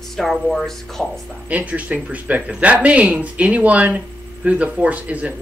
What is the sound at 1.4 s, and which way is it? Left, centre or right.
Speech, right.